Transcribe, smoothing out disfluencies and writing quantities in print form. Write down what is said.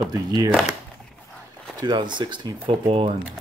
Of the year, 2016 football and